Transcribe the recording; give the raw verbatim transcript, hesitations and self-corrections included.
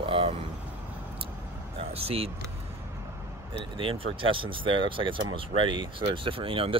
Um, uh, seed, the infructescence there looks like it's almost ready. So there's different, you know, in this.